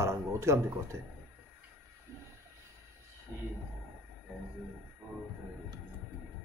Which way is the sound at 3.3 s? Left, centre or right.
Right.